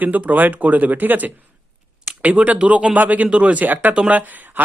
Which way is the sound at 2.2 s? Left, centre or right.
Right.